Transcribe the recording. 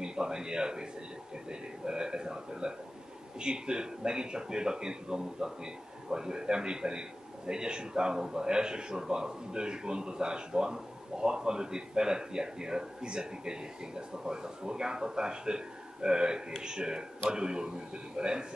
Mint amennyi elvész egyébként ezen a területen. És itt megint csak példaként tudom mutatni, vagy említeni, az Egyesült Államokban elsősorban az idős gondozásban a 65 év felettieknél fizetik egyébként ezt a fajta szolgáltatást, és nagyon jól működik a rendszer.